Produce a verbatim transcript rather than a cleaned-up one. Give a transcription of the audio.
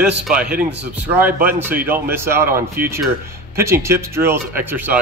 This by hitting the subscribe button so you don't miss out on future pitching tips, drills, exercises.